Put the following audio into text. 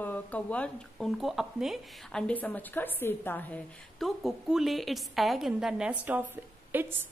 कौवा उनको अपने अंडे समझकर सेता है। तो cuckoo lay its egg in the nest of its।